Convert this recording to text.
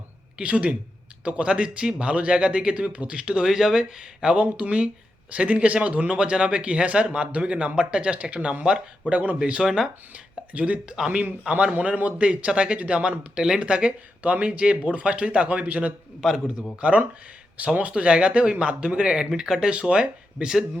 কিছুদিন, তো কথা দিচ্ছি ভালো জায়গা থেকে তুমি প্রতিষ্ঠিত হয়ে যাবে এবং তুমি সেদিনকে এসে আমাকে ধন্যবাদ জানাবে কি হ্যাঁ স্যার, মাধ্যমিকের নাম্বারটা জাস্ট একটা নাম্বার, ওটা কোনো বিষয় না। যদি আমি আমার মনের মধ্যে ইচ্ছা থাকে, যদি আমার ট্যালেন্ট থাকে, তো আমি যে বোর্ড ফার্স্ট হয়েছি তাকেও আমি পিছনে পার করে দেবো। কারণ সমস্ত জায়গাতে ওই মাধ্যমিকের অ্যাডমিট কার্ডটাই শো হয় বিশেষ।